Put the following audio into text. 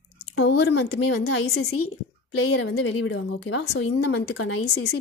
ஒவ்வொரு மந்த்துமே வந்து ஐசிசி பிளேயரை வந்து வெளிவிடுவாங்க, ஓகேவா? ஸோ இந்த மந்த்துக்கான ஐசிசி